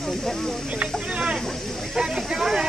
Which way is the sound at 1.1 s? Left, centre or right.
Right.